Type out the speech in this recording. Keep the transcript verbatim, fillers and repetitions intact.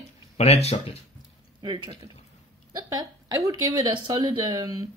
But that's chocolate. Very chocolate. Not bad. I would give it a solid um,